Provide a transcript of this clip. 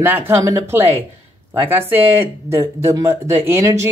Not coming to play. Like I said, the energy.